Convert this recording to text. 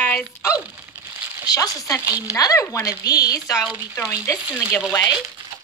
Guys, oh, she also sent another one of these, so I will be throwing this in the giveaway.